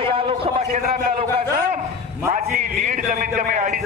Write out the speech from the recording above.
या लोकसभा क्षेत्रातल्या लोकांचं माझी लीड कमीत कमी 2.5.